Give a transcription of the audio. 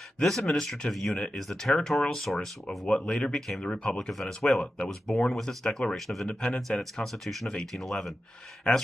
This administrative unit is the territorial source of what later became the Republic of Venezuela, that was born with its Declaration of Independence and its Constitution of 1811. As